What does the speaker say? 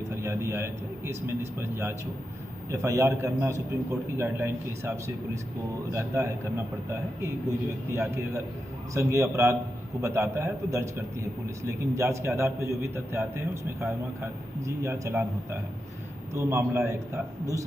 फरियादी आए थे कि इसमें निष्पक्ष जांच हो। एफआईआर करना सुप्रीम कोर्ट की गाइडलाइन के हिसाब से पुलिस को रहता है, करना पड़ता है कि कोई भी व्यक्ति आके अगर संज्ञेय अपराध को बताता है तो दर्ज करती है पुलिस, लेकिन जांच के आधार पर जो भी तथ्य आते हैं उसमें खारमा खारिजी या चालान होता है। तो मामला एक था। दूसरा।